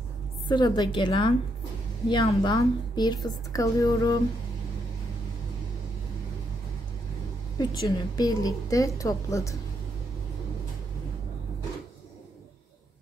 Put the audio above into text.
Sırada gelen yandan bir fıstık alıyorum. Üçünü birlikte topladım.